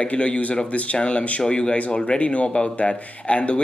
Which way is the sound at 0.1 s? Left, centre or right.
Left.